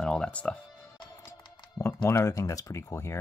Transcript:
And all that stuff. One other thing that's pretty cool here.